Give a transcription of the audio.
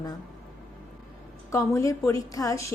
না। কমলের পরীক্ষা।